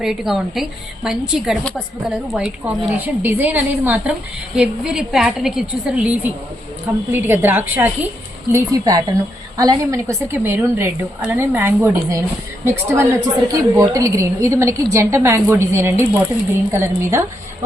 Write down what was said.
గా ఉంటాయి. మంచి గడప పసుపు colour, white combination. Design అనేది మాత్రం ఎవ్రీ ప్యాటర్న్ కి చూసారు, లీఫీ కంప్లీట్ గా ద్రాక్షకి లీఫీ ప్యాటర్న్. అలానే మనకి వచ్చేసరికి మెరూన్ రెడ్, అలానే mango design. Next one వచ్చేసరికి బాటిల్ గ్రీన్. ఇది మనకి జంట మ్యాంగో డిజైన్ అండి, bottle green colour మీద.